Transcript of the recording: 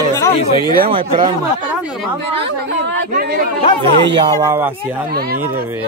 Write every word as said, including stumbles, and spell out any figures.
Y seguiremos esperando. Ella va vaciando, mire, ve.